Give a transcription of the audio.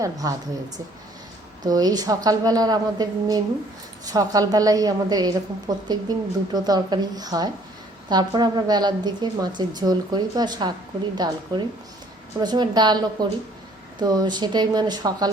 আর ভাত হয়েছে। তো এই সকালবেলার আমাদের মেনু। সকালবেলাই আমাদের এরকম প্রত্যেক দিন দুটো তরকারি হয়। তারপর আমরা বেলার দিকে মাছের ঝোল করি বা শাক করি, ডাল করি, কোনো সময় ডালও করি। তো সেটাই মানে সকাল।